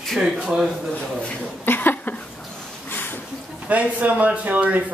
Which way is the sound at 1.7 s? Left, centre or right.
Left.